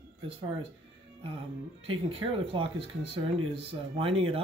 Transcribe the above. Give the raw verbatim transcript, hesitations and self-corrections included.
As far as um, taking care of the clock is concerned, is uh, winding it up.